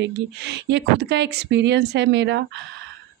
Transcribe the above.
ये खुद का एक्सपीरियंस है मेरा।